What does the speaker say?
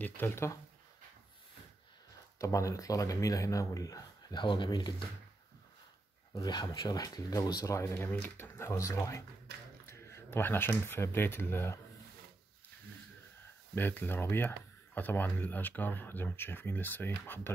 دي التالتة. طبعا الإطلالة جميلة هنا والهواء جميل جدا، الريحة مش ريحة الجو الزراعي ده جميل جدا، الهواء الزراعي. طبعا إحنا عشان في بداية الربيع، فطبعا الأشجار زي ما أنتم شايفين لسه إيه مخضرة.